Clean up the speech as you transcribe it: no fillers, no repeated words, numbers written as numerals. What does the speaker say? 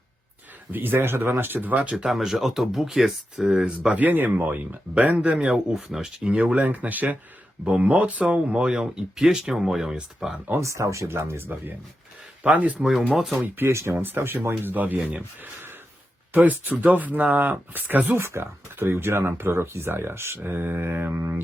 W Izajasza 12:2 czytamy, że oto Bóg jest zbawieniem moim, będę miał ufność i nie ulęknę się, bo mocą moją i pieśnią moją jest Pan. On stał się dla mnie zbawieniem. Pan jest moją mocą i pieśnią, On stał się moim zbawieniem. To jest cudowna wskazówka, której udziela nam prorok Izajasz.